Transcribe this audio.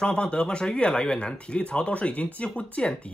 双方得分是越来越难，体力槽都是已经几乎见底。